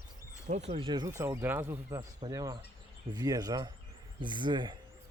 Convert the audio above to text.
To, co się rzuca od razu, to ta wspaniała wieża z